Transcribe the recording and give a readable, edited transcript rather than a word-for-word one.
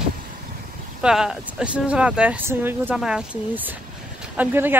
But as soon as I've had this, I'm going to go down my auntie's. I'm going to get